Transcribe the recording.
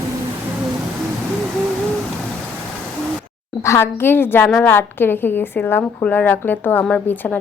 ভাগ্যিস জানালা আটকে রেখে গেছিলাম, খোলা রাখলে তো আমার বিছানা।